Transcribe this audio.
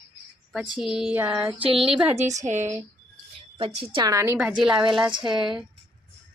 પછી આ ચીલની ભાજી છે, પછી ચણાની ભાજી લાવેલા છે.